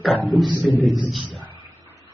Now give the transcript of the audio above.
敢如实面对自己啊。